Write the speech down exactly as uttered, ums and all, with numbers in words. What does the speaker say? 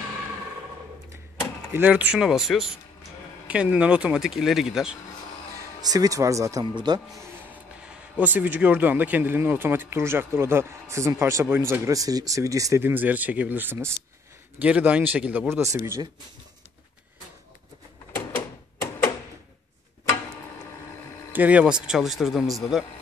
İleri tuşuna basıyoruz. Kendinden otomatik ileri gider. Switch var zaten burada. O switch'i gördüğü anda kendiliğinden otomatik duracaktır. O da sizin parça boyunuza göre switch'i istediğiniz yere çekebilirsiniz. Geri de aynı şekilde burada switch'i. Geriye basıp çalıştırdığımızda da